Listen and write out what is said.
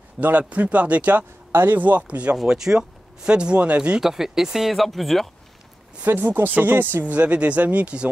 Dans la plupart des cas, allez voir plusieurs voitures, faites-vous un avis. Tout à fait. Essayez-en plusieurs. Faites-vous conseiller. Surtout. Si vous avez des amis qui